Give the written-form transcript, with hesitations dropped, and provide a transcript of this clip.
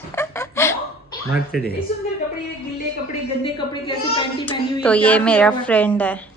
मारते। सुंदर कपड़े, गिल्ले कपड़े, गंदे कपड़े, कैसे पैंटी पहनी हुई। तो ये मेरा फ्रेंड है।